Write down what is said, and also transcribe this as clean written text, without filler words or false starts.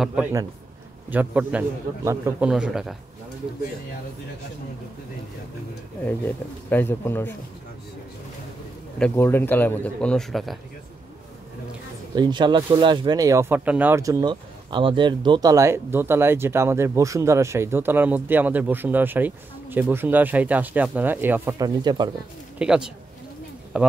ঝটপট নেন, ঝটপট নেন, মাত্র 1500 টাকা। এই যে এটা প্রাইস 1500, এটা গোল্ডেন কালারের মধ্যে 1500 টাকা। তো ইনশাল্লাহ চলে আসবেন এই অফারটা নেওয়ার জন্য আমাদের দোতলায় যেটা আমাদের বসুন্ধরা শাড়ি, দোতলার মধ্যে আমাদের বসুন্ধরা শাড়ি, সেই বসুন্ধরা শাড়িতে আসলে আপনারা এই অফারটা নিতে পারবেন, ঠিক আছে। এবং